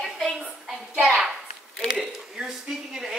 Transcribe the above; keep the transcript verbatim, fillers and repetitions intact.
Your things and get out. Aiden, you're speaking in